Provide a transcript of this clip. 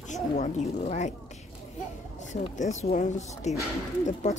Which one you like. So this one's the bottom.